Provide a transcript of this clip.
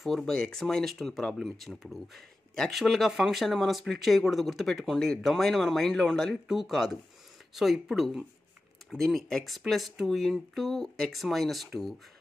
4 by x minus 2 problem ఇచ్చినప్పుడు యాక్చువల్గా function మనం స్ప్లిట్ చేయకూడదు, గుర్తుపెట్టుకోండి. డొమైన్ మన మైండ్లో ఉండాలి, 2 కాదు. సో ఇప్పుడు దీన్ని x plus 2 into x minus 2.